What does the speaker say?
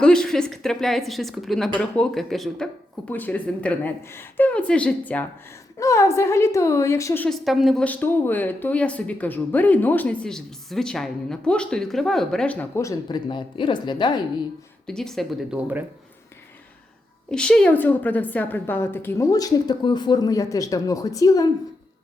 Коли ж щось трапляється, щось куплю на барахолках, кажу, так купуй через інтернет. Тому це життя. Ну, а взагалі-то, якщо щось там не влаштовує, то я собі кажу, бери ножниці ж звичайні на пошту, відкриваю обережно кожен предмет і розглядаю, і тоді все буде добре. І ще я у цього продавця придбала такий молочник такої форми, я теж давно хотіла.